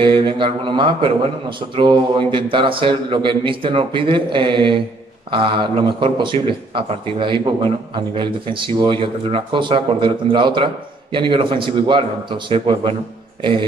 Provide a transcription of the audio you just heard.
Venga alguno más, pero bueno, nosotros intentar hacer lo que el míster nos pide a lo mejor posible. A partir de ahí, pues bueno, a nivel defensivo yo tendré unas cosas, Cordero tendrá otras, y a nivel ofensivo igual. Entonces, pues bueno,